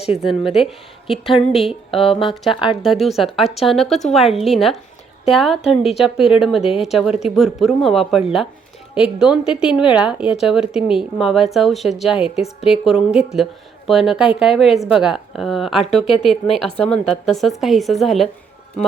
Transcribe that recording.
सीझनमध्ये की थंडी मागच्या 8-10 दिवसात अचानकच वाढली ना, त्या थंडीच्या पिरियडमध्ये ह्याच्यावरती भरपूर मावा पडला. एक 2 ते 3 वेळा याच्यावरती मी माव्याचं औषध जे आहे ते स्प्रे करून घेतलं, पण काही काही वेळेस बघा आटोक्यात येत नाही असं म्हणतात, तसंच काहीसं झालं.